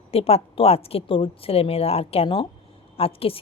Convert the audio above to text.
পারতো আজকে তরুণ ছেলেমেয়েরা। আর কেন আজকে?